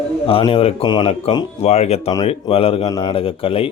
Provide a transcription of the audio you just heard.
அனைவருக்கும் வணக்கம். வாழ்க தமிழ், வளர்க நாடகக்கலை.